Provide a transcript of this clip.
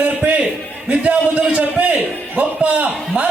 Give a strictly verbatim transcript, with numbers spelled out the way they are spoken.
నేర్పి, విద్యాబుద్ధులు చెప్పి గొప్ప.